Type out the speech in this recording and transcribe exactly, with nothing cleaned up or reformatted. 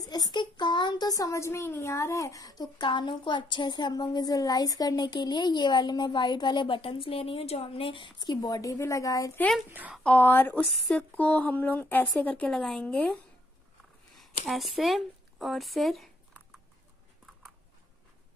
इसके कान तो समझ में ही नहीं आ रहा है, तो कानों को अच्छे से हम लोग विजुअलाइज करने के लिए ये वाले मैं वाइट वाले बटन्स ले रही हूँ जो हमने इसकी बॉडी भी लगाए थे, और उसको हम लोग ऐसे करके लगाएंगे, ऐसे, और फिर।